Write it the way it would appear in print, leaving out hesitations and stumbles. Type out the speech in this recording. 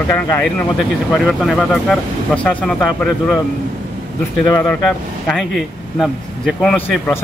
ସରକାରଙ୍କ ଆଇନରେ ମଧ୍ୟ କିଛି ପରିବର୍ତ୍ତନ ହେବା ଦରକାର। ପ୍ରଶାସନ ତା ଉପରେ ଦୂର ଦୃଷ୍ଟି ଦେବା ଦରକାର। କାହିଁକି ନା ଯେକୌଣସି।